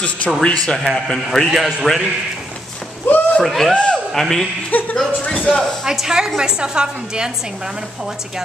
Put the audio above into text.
Teresa happen. Are you guys ready for this? I mean, Go, Teresa! I tired myself out from dancing, but I'm going to pull it together.